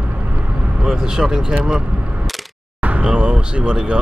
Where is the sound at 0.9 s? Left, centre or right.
Centre.